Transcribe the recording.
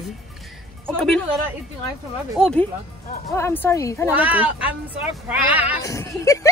So people that are eating ice cream. Uphi? Oh, I'm sorry. Wow, I'm so proud.